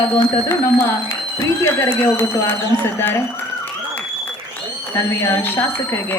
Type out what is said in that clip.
ಆಗುವಂಥದ್ದು. ನಮ್ಮ ಪ್ರೀತಿಯ ಕರೆಗೆ ಹೋಗೊಟ್ಟು ಆಗಮಿಸಿದ್ದಾರೆ ನಲ್ಮೆಯ ಶಾಸಕರಿಗೆ.